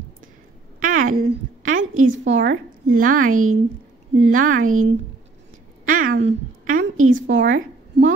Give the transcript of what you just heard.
L. L is for line, line. M. M is for